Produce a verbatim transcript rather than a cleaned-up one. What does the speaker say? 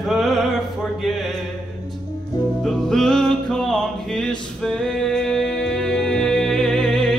Never forget the look on his face.